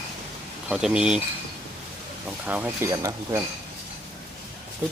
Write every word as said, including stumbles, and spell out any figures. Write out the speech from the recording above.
เขาจะมี รองเท้าให้เปลี่ยนนะเพื่อนๆ